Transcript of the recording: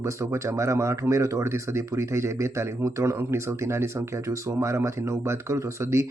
250. મારામાં 8 ઉમેરો તો અડધી સદી પૂરી થઈ જાય, 42. હું 3 અંકની સૌથી નાની સંખ્યા છું. 100 મારામાંથી 9 બાદ કરું તો સદી.